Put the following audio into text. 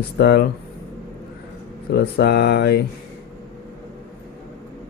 Install selesai.